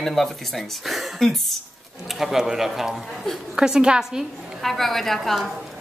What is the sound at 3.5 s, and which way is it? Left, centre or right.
A woman's voice, centre.